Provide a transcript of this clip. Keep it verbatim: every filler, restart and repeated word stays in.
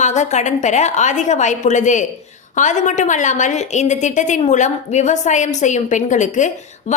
கடன் பெற அதிக வாய்ப்புள்ளது. அது மட்டுமல்லாமல், இந்த திட்டத்தின் மூலம் விவசாயம் செய்யும் பெண்களுக்கு.